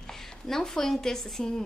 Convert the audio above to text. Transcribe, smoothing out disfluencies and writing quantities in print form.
Não foi um texto assim.